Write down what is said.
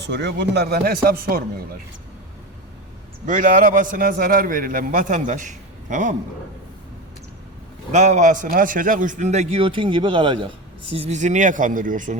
Soruyor. Bunlardan hesap sormuyorlar. Böyle arabasına zarar verilen vatandaş, tamam mı? Davasını açacak, üstünde giyotin gibi kalacak. Siz bizi niye kandırıyorsunuz?